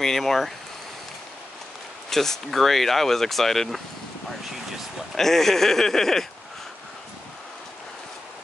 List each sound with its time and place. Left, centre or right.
0.0 s speech: centre
2.0 s speech: centre
5.1 s speech: centre